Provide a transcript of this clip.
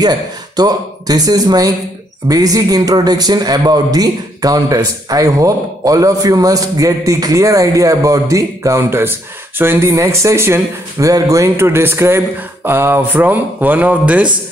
है, तो this is my basic introduction about the counters. I hope all of you must get the clear idea about the counters. So in the next session we are going to describe from one of this.